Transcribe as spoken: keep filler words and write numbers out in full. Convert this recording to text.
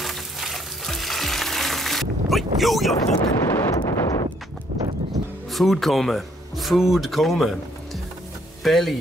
Right, you, you fucking... Food coma. Food coma. Belly.